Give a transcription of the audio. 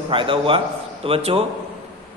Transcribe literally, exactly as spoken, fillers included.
फायदा हुआ। तो बच्चों।